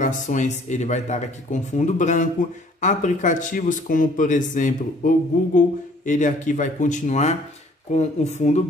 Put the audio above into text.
Ele vai estar aqui com fundo branco. Aplicativos como, por exemplo, o Google, ele aqui vai continuar com o fundo.